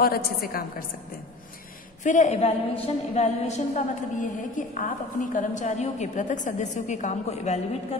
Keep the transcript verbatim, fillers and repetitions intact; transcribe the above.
और अच्छे से काम कर सकते हैं। फिर है इवैल्यूएशन। इवैल्यूएशन का मतलब ये है कि आप अपनी कर्मचारियों के प्रत्येक सदस्यों के काम को इवैल्यूएट कर।